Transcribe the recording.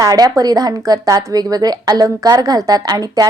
साड्या परिधान करतात, वेगवेगळे अलंकार घालतात आणि त्या.